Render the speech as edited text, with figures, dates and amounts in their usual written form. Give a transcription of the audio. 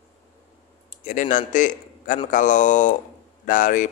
Jadi nanti kan kalau dari